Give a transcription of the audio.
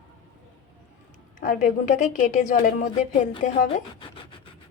আর বেগুনটাকে কেটে জলের মধ্যে ফেলতে হবে।